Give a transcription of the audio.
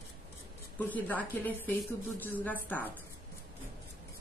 Porque dá aquele efeito do desgastado.